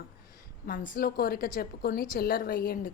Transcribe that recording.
మనసులో కోరిక చెప్పుకొని చిల్లర వేయండి.